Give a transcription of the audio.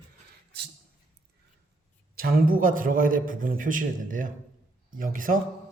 장부가 들어가야 될 부분을 표시를 했는데요. 여기서.